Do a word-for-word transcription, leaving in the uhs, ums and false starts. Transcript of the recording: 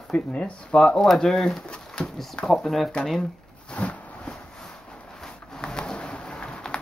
Fit in this, but all I do is pop the Nerf gun in.